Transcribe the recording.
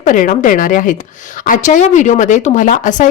परिणाम देणारे आहेत. आजच्या या व्हिडिओमध्ये तुम्हाला असा